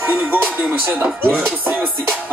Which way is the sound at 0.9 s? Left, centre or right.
Right.